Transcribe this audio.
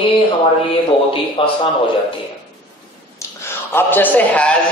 ये हमारे लिए बहुत ही आसान हो जाती है। अब जैसे हैज।